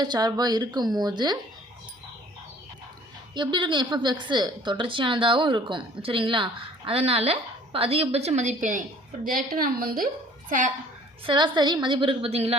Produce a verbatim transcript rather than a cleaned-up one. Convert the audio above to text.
சார்பாக இருக்கும்போது எப்படி இருக்கும்? F of x தொடர்ச்சியானதாகவும் இருக்கும், சரிங்களா? அதனால் இப்போ அதிகபட்ச மதிப்பினை இப்போ டேரெக்டாக நம்ம வந்து ச சராசரி மதிப்பு இருக்குது பார்த்தீங்களா?